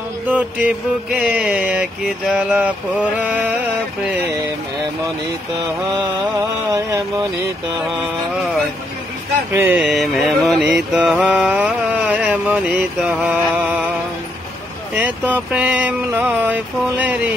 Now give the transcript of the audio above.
দুটি বুকে একই জ্বালা পোড়া, প্রেম এমনই তো হয়, এমনই তো হয়, প্রেম এমনই তো হয়, এমনই তো হয়। এ তো প্রেম নয় ফুলেরই।